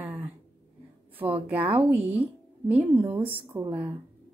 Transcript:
Vogal I minúscula.